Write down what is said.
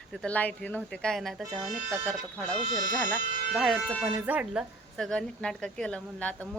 तिथं लाईट ही नव्हते, काय नाही, त्याच्यामुळे निघता करता थोडा उशीर झाला. बाहेरचं पण हे झाडलं, सगळं नीटनाटकं केलं. म्हणलं आता.